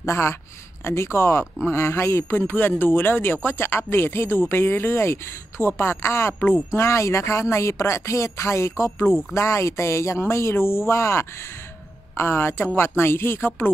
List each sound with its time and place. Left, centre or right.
0.0 s speech: left